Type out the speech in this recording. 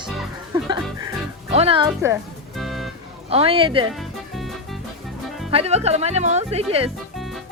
16. 17. Hadi bakalım annem, 18.